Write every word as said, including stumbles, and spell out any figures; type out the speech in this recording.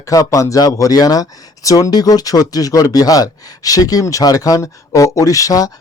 Punjab, Haryana, Chandigarh, Chhattisgarh, Bihar, Sikkim, Jharkhand O Orissa.